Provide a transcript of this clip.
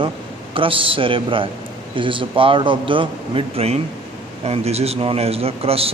Crus cerebri. This is the part of the midbrain and this is known as the crus.